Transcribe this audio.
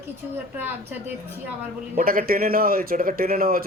কিছু একটা আবছা দেখছি, আবার বলি না। ওটাকে টেনে নেওয়া হয়েছে, ওটাকে টেনে নেওয়া হয়েছে।